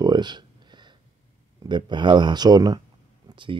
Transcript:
Es despejada esa zona.